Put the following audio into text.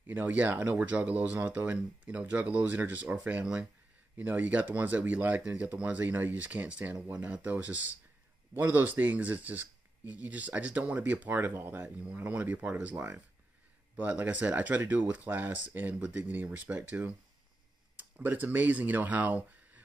You know, yeah, I know we're juggalos and all that, though, and, you know, juggalos are just our family. You know, you got the ones that we liked, and you got the ones that, you know, you just can't stand and whatnot, though. It's just one of those things. It's just, I just don't want to be a part of all that anymore. I don't want to be a part of his life. But like I said, I try to do it with class and with dignity and respect too. But it's amazing, you know, how